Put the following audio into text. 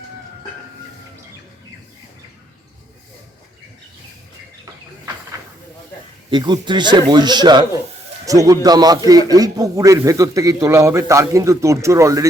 31শে বৈশাখ যোগদ্যা মাকে এই পুকুরের ভেতর থেকেই তোলা হবে, তার কিন্তু তোড়জোড় অলরেডি।